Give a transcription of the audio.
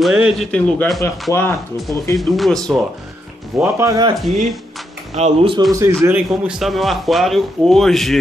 LED, tem lugar para 4, eu coloquei duas só. Vou apagar aqui a luz para vocês verem como está meu aquário hoje.